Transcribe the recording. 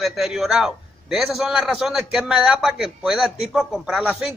Deteriorado. De esas son las razones que él me da para que pueda el tipo comprar la finca.